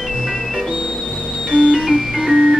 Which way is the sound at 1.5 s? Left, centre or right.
Right.